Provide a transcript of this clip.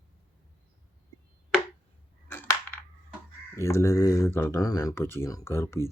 எதில் எது எது கழட்டணும் நினப்பு வச்சுக்கணும். கருப்பு.